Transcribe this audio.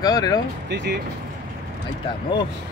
Pescadores, ¿no? Sí, sí. Ahí estamos.